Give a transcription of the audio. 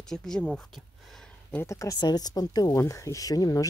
К зимовке. Это красавец Пантеон. Еще немножечко.